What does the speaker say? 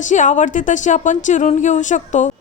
जशी आवडते तशी आपण चिरून घेऊ शकतो.